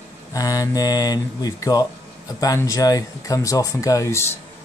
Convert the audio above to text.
And then we've got a banjo that comes off and goes.